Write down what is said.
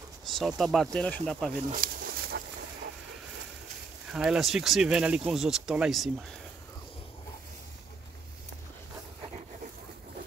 O sol tá batendo, acho que não dá pra ver não. Aí elas ficam se vendo ali com os outros que estão lá em cima.